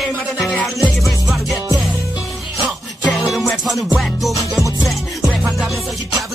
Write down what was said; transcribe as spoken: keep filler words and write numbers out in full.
매일마다 나게 하루 내게 verse 바로 get that. 어, 게으른 래퍼는 왜 또 이걸 못해. 랩한다면서 힙합은.